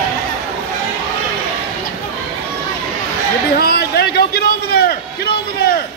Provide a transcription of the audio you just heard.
Get behind. There you go. Get over there. Get over there.